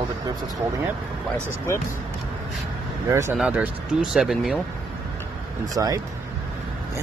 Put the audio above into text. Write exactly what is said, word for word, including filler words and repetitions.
All the clips that's holding it, Plices clips. There's another two seven mil inside.